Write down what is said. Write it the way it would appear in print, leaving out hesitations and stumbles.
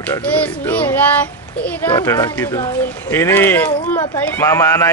Udah dulu itu. Itu ada lagi tuh. Ini mama anak.